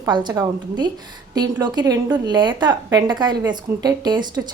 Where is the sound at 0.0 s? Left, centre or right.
Centre.